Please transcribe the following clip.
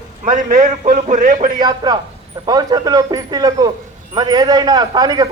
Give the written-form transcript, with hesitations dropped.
మరి మేలు కొలుపు రేపటి యాత్ర. భవిష్యత్తులో బీసీలకు మరి ఏదైనా స్థానిక.